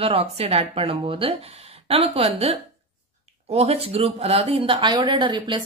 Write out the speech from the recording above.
oxide add பண்ணும்போது நமக்கு வந்து OH குரூப், அதாவது இந்த அயோடைடை ரீப்ளேஸ்